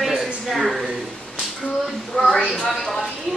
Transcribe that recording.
That's great. Good. Where are you, Hobby Lobby?